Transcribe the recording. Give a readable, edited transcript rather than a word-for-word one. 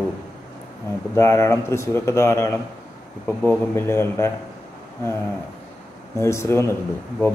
ഇപ്പം ധാരാളം തൃശ്ശൂരൊക്കെ ധാരാളം ഇപ്പം ബോഗൻവില്ലകളുടെ നഴ്സറി വന്നിട്ടുണ്ട്.